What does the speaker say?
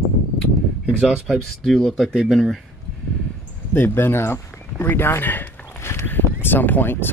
Exhaust pipes do look like they've been redone at some point.